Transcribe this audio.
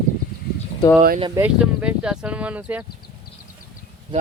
તો એને બેસ્ટમાં બેસ્ટ આ સણવાનું છે.